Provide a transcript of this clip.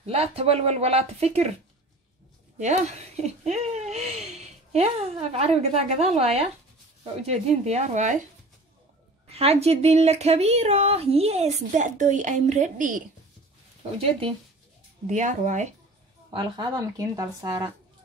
Laa tawalwal walaa tafikir. Ya af Carabi gadaal gadaal waaya. Waa ujeediin, diyaar waaye. Xaajidin la kabiiro. Yes, dadoy, I'm ready. Waa ujeediin, diyaar waaye. Waa la qaadaa, makiinada la saaraa.